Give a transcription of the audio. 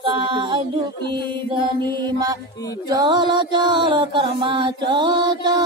लुकी धनी मा चल चल कर्मा चल।